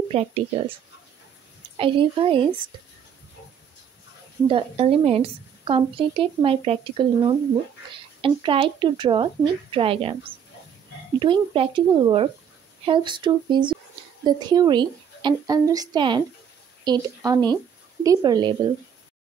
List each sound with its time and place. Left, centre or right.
0.1 s a woman's voice: right
1.8 s a woman's voice: centre
4.5 s a woman's voice: right
11.1 s a woman's voice: centre